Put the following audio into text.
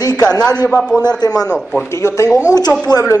Nadie va a ponerte mano, porque yo tengo mucho pueblo.